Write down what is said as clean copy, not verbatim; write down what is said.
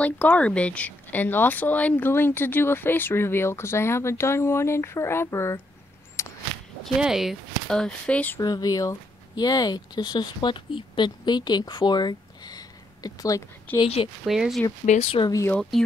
Like garbage. And also I'm going to do a face reveal because I haven't done one in forever. Yay, a face reveal. Yay, this is what we've been waiting for. It's like, JJ, where's your face reveal? You